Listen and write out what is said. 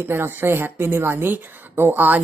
तरफ से हैप्पी दिवाली। तो आज।